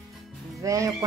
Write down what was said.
Venho com